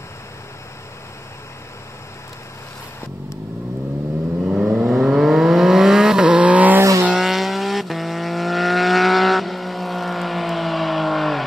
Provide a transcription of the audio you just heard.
(no speech)